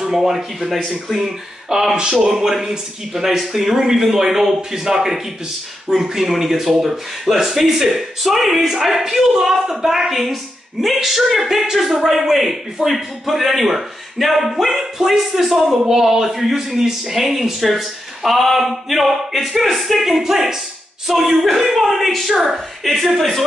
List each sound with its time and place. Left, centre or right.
0.1 s speech: centre
1.7 s speech: right
2.2 s speech: centre
3.8 s speech: centre
22.4 s speech: centre
23.0 s speech: centre